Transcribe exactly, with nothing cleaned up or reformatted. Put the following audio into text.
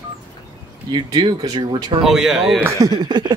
You do, because you're returning. Oh, yeah, yeah, yeah.